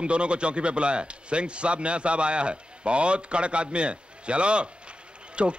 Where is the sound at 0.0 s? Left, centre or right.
Right.